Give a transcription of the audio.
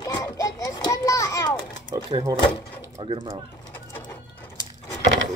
Get this lot out. Okay, hold on. I'll get them out.